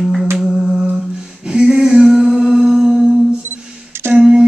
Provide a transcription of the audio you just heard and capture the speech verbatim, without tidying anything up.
Hills and.